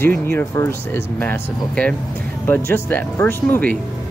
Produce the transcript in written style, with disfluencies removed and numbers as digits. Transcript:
Dune universe is massive, okay? But just that first movie,